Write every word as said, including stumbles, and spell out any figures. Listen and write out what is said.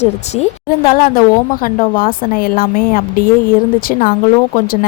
இருந்தாலும் அந்த ஓமகண்டம் வாசனை எல்லாமே அப்படியே இருந்துச்சு. நாங்களும் கொஞ்சம்.